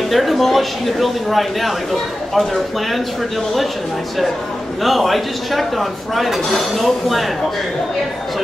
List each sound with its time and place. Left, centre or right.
0.1 s speech: centre
4.8 s speech: centre